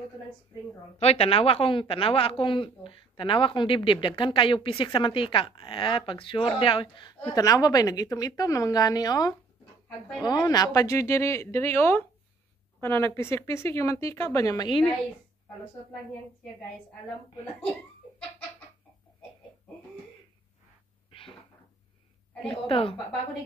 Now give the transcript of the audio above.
Luto ng spring roll. Hoy, tanawa kong dibdib, daghan kayo pisik sa mantika. Eh, pag sure dia. Oy. Tanawa ba nag-itom-itom naman gani oh. Hagbay Oh, naa pa jud diri diri oh. Kana nagpisik-pisik yung mantika ba niya mainit. Guys, palusot lang yan siya, guys. Alam ko na yan. Ano, oh, Ito. Bago ni.